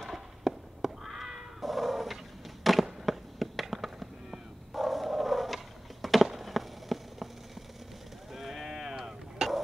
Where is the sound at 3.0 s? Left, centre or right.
Centre.